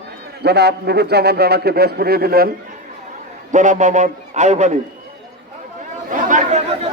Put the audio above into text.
জনাব নুরুজ্জামান রানাকে ব্যাস পরিয়ে দিলেন জনাব মোহাম্মদ আয়ুব আলী।